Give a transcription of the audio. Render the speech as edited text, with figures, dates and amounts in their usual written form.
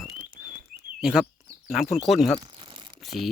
นี่ครับน้ำข้นๆครับ สี